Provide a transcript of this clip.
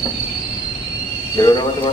Jalur.